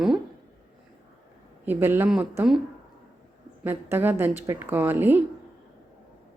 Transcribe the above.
ఈ బెల్లం మొత్తం మెత్తగా దంచి పెట్టుకోవాలి.